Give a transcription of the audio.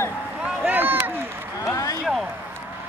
Ej!